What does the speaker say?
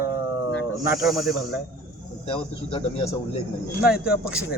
नाटळमध्ये भरला आहे. पण त्यावरती सुद्धा डमी असा उल्लेख नाही आहे. नाही, त्या पक्ष.